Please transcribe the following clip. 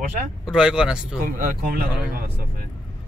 باشه. رایگان است. کاملا رایگان است، آفرین.